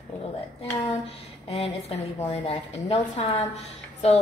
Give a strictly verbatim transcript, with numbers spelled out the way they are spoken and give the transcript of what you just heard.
Wiggle that down, and it's gonna be blending back in no time. So.